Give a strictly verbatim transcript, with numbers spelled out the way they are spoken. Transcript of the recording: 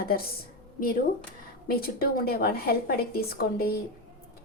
Others. మీరు మీ చుట్టూ ఉండే వాళ్ళ హెల్ప్ అడిగి తీసుకోండి.